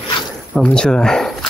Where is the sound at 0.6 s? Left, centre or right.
Centre.